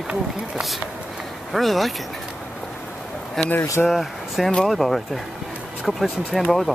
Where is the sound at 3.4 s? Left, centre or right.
Centre.